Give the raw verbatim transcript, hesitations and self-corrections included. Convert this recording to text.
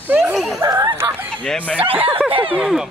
Yeah, man.